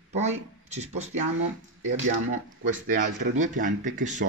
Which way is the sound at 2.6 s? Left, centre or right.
Right.